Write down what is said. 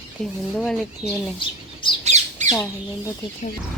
ભેહું દોવા લીધી ને શાહ ને બધું થઈ.